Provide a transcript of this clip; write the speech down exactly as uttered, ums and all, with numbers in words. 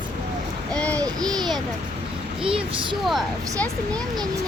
Э, и этот. И все. Все остальные мне не.